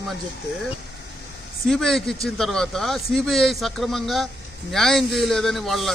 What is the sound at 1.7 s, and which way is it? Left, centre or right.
A man's voice, centre.